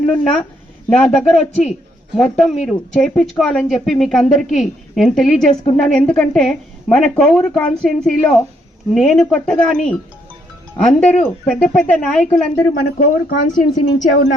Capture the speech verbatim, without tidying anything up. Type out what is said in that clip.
పనులున్నా నా దగ్గర వచ్చి మొత్తం మీరు చేయించుకోవాలని చెప్పి మీకు అందరికీ నేను తెలియజేసుకున్నాను. ఎందుకంటే మన కోవూరు కాన్స్టిట్యున్సీలో నేను కొత్తగాని అందరూ పెద్ద పెద్ద నాయకులందరూ మన కోవూరు కాన్స్టిట్యున్సీ నుంచే ఉన్నారు.